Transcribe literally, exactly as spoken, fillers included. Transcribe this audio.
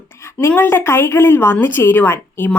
നിങ്ങളുടെ കൈകളിൽ വന്നു ചേരുവാൻ ഈ.